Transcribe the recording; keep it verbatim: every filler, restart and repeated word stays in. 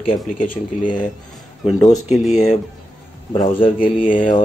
के एप्लीकेशन के लिए है, विंडोज़ के लिए है, ब्राउज़र के लिए है। और।